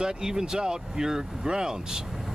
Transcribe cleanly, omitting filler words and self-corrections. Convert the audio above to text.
That evens out your grounds.